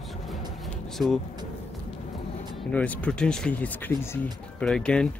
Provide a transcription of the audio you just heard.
So, you know, it's potentially, it's crazy, but again,